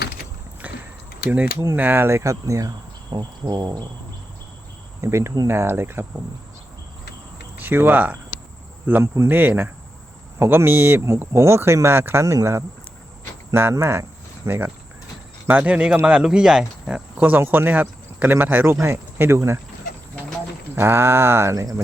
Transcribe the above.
อยู่ในทุ่งนาเลยครับเนี่ย โอ้โหยังเป็นทุ่งนาเลยครับผม ชื่อว่า ลำพูเน่นะ ผมก็เคยมาครั้งหนึ่งแล้วครับ นานมากไหมครับ มาเที่ยวนี้ก็มากับลูกพี่ใหญ่นะคนสองคนนี่ครับ ก็เลยมาถ่ายรูปให้ดูนะ เนี่ย